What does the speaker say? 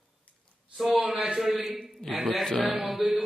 И вот.